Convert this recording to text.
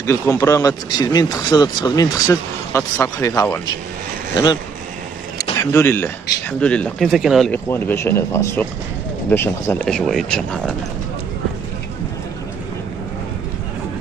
Tegged compra, ad teksid min texsed, ad tesɣed min texsed, ad tesɣed xli tarwa-nnec. Tamam? Lḥemdu lillah, lḥemdu lillah. Qqimet akid-neɣ a lixwan bac ad nadef ɣer ssuq, bac ad nexẓer lajwa i yeǧǧan nhar-a.